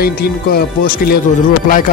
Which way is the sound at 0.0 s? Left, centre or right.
Left.